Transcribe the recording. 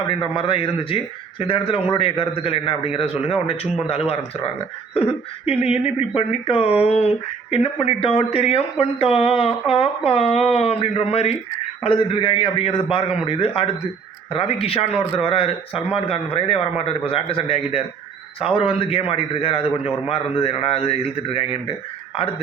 அப்படின்ற மாதிரி தான் இருந்துச்சு. ஸோ இந்த இடத்துல உங்களுடைய கருத்துக்கள் என்ன அப்படிங்கிறத சொல்லுங்கள். உடனே சும் வந்து அழுவ ஆரம்பிச்சிடுறாங்க. என்ன என்ன இப்படி பண்ணிட்டோம், என்ன பண்ணிட்டோம், தெரியாமல் பண்ணிட்டோம் ஆப்பா அப்படின்ற மாதிரி அழுதுட்டு இருக்காங்க அப்படிங்கிறது பார்க்க முடியுது. அடுத்து ரவி கிஷான் ஒருத்தர் வராரு. சல்மான் கான் ஃப்ரைடே வரமாட்டார், இப்போ சாட்டர்டே சண்டே ஆக்கிட்டார். ஸோ அவர் வந்து கேம் ஆடிட்டு இருக்காரு. அது கொஞ்சம் ஒரு மாதிரி இருந்தது, என்னடா அது இழுத்துட்டு இருக்காங்கன்ட்டு. அடுத்து.